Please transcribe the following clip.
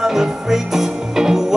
The freaks.